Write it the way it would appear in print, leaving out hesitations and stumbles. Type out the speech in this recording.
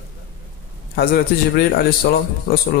Hazrati Jibril alayhissalom Rasululloh.